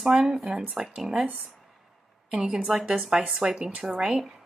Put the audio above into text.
One and then selecting this. And you can select this by swiping to the right.